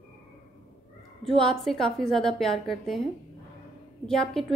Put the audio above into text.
जो आपसे काफ़ी ज़्यादा प्यार करते हैं। ये आपके।